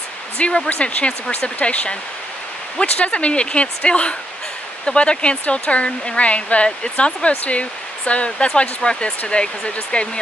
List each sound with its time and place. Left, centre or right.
0.4 s speech: left